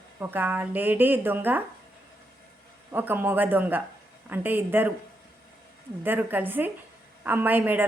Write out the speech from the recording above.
ఒక లేడీ దొంగ, ఒక మగ దొంగ, అంటే ఇద్దరు కలిసి అమ్మాయి మెడలో.